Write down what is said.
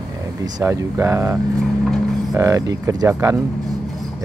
Bisa juga dikerjakan.